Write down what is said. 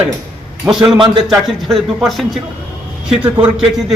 মুসলমানদের চাকরির ক্ষেত্রে 2% ছিল, সেটা করে কেটে দিয়ে।